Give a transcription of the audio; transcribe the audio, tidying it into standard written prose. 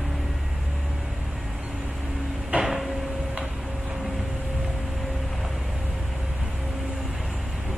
(no speech)